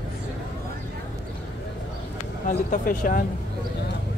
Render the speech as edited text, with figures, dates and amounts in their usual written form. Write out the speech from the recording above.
Ali tá fechado.